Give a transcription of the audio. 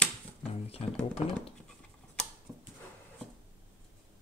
Now you can't open it.